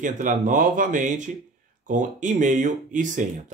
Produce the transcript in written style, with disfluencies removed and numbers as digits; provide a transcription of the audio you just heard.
Que entrar novamente com e-mail e senha, tá?